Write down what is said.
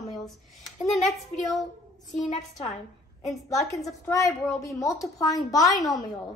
In the next video, see you next time. And like and subscribe, where we'll be multiplying binomials.